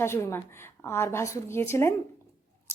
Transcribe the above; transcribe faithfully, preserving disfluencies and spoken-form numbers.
শাশুড়ি মা আর ভাসুর গিয়েছিলেন।